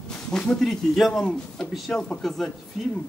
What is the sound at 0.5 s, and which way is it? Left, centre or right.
Speech, centre.